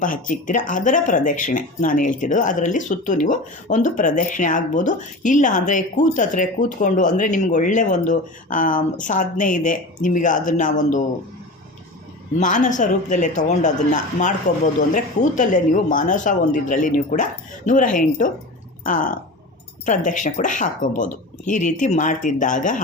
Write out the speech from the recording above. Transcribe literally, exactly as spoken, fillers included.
ಹಚ್ಚಿಕ್ತೀರ ಅದರ ಪ್ರದಕ್ಷಿಣೆ ನಾನು ಹೇಳ್ತಿರೋದು. ಅದರಲ್ಲಿ ಸುತ್ತು ನೀವು ಒಂದು ಪ್ರದಕ್ಷಿಣೆ ಆಗ್ಬೋದು. ಇಲ್ಲ ಅಂದರೆ ಕೂತತ್ರೆ ಕೂತ್ಕೊಂಡು, ಅಂದರೆ ನಿಮ್ಗೆ ಒಳ್ಳೆ ಒಂದು ಸಾಧನೆ ಇದೆ, ನಿಮಗೆ ಅದನ್ನು ಒಂದು ಮಾನಸ ರೂಪದಲ್ಲೇ ತೊಗೊಂಡು ಅದನ್ನು ಮಾಡ್ಕೋಬೋದು. ಅಂದರೆ ಕೂತಲ್ಲೇ ನೀವು ಮಾನಸ ಒಂದಿದ್ರಲ್ಲಿ ನೀವು ಕೂಡ ನೂರ ಎಂಟು ಪ್ರದಕ್ಷಿಣೆ ಕೂಡ ಹಾಕ್ಕೋಬೋದು. ಈ ರೀತಿ ಮಾಡ್ತಿದ್ದಾಗ.